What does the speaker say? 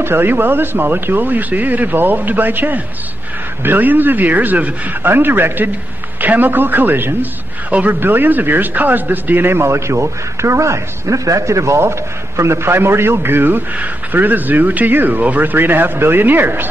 Tell you, well, this molecule, you see, it evolved by chance. Billions of years of undirected chemical collisions over billions of years caused this DNA molecule to arise. In effect, it evolved from the primordial goo through the zoo to you over 3.5 billion years.